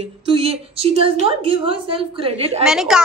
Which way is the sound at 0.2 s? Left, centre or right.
Centre.